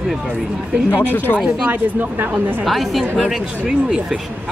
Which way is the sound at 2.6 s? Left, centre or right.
Centre.